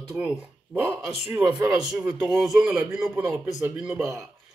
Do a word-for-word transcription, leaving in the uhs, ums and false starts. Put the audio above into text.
Trop bon, à suivre, affaire à suivre. Tokozongela bino mpona kopesa bino ba.